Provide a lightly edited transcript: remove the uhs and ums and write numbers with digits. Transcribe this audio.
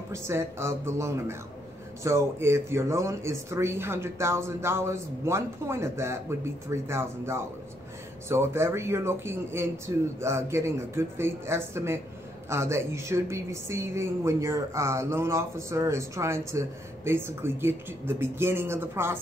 1% of the loan amount. So if your loan is $300,000, 1 point of that would be $3,000. So if ever you're looking into getting a good faith estimate that you should be receiving when your loan officer is trying to basically get you the beginning of the process.